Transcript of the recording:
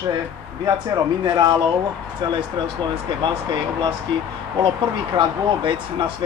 Že viacero minerálov v celej stredoslovenskej banskej oblasti bolo prvýkrát vôbec na svete.